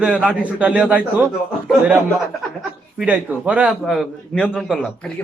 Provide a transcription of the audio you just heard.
লাঠি সুটা লিয়া যাইতো, এরা পিড়াইতো, পরে নিয়ন্ত্রণ করলাম।